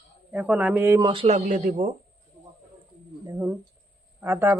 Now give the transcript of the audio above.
এখন আমি এই মশলাগুলো দিব। দেখুন, আদা।